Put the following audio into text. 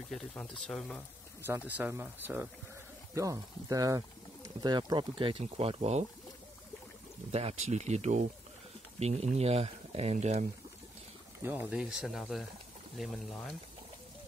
Variegated Xanthosoma. So yeah, they are propagating quite well. They absolutely adore being in here, and yeah, there's another lemon lime.